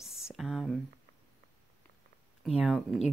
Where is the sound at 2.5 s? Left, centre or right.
Centre.